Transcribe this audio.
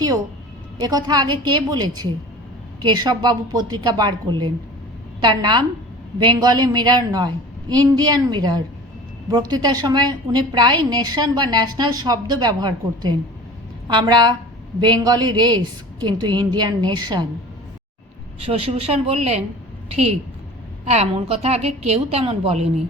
একথা আগে কে বলেছে? কেশববাবু পত্রিকা বার করলেন। তার নাম বেঙ্গলি মিরর নয়, ইন্ডিয়ান মিরর। বক্তৃতার সময় উনি প্রায় নেশন বা ন্যাশনাল শব্দ ব্যবহার করতেন। আমরা বেঙ্গলি রেস, কিন্তু ইন্ডিয়ান নেশন। শশিভূষণ বললেন, ঠিক, এমন কথা আগে কেউ তেমন বলেনি।